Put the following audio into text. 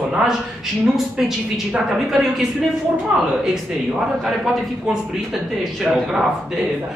Personaj și nu specificitatea lui, care e o chestiune formală, exterioară, care poate fi construită de scenograf, de